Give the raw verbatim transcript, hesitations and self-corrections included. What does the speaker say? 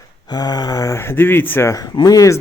А, дивіться, ми.